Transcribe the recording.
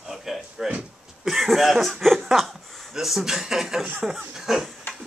Okay, great. In fact, this man.